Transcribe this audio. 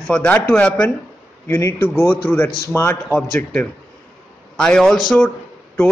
For that to happen, you need to go through that SMART objective. I also told